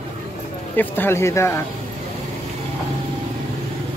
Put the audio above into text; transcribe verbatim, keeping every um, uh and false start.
افتح الحذاء.